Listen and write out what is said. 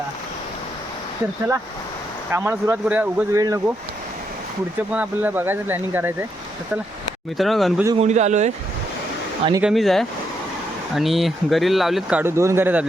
तर चला, कामाला सुरुवात करूया, उगाच वेळ नको. पुढचं पण आपल्याला बघायचं, प्लॅनिंग करायचं आहे. तर चला मित्रांनो, गणपती कोणीत आलो आहे आणि कमीच आहे आणि गरीला लावलेत काढू, दोन गरे आहेत.